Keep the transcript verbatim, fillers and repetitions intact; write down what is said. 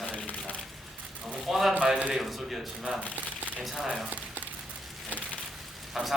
감사드립니다. 너무 뻔한 말들의 연속이었지만 괜찮아요. 네, 감사합니다.